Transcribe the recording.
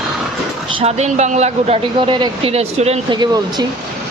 স্বাধীন বাংলা গোটাটিকরের একটি রেস্টুরেন্ট থেকে বলছি।